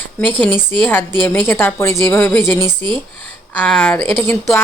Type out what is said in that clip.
মেখে নিছি, হাত দিয়ে মেখে তারপরে যেভাবে ভেজে নিছি। আর এটা কিন্তু।